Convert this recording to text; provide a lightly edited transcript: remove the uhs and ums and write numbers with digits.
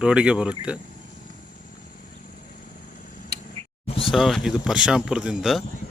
ರೋಡಿಗೆ ಬರುತ್ತೆ. ಸೊ ಇದು ಪರಶುರಾಂಪುರದಿಂದ.